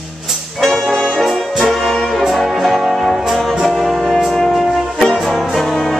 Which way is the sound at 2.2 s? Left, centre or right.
Centre.